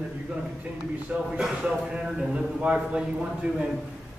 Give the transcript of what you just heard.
That you're going to continue to be selfish and self-centered and live the life the way you want to, and